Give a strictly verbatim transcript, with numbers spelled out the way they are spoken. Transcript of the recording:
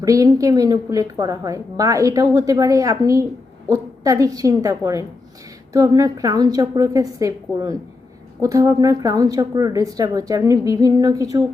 ব্রেনকে manipulate করা হয়, বা এটাও হতে পারে আপনি অত্যাধিক চিন্তা করেন। তো আপনার ক্রাউন চক্রকে সেভ করুন। কোথাও আপনার ক্রাউন চক্র ডিস্টার্ব হচ্ছে, আপনি বিভিন্ন কিছু।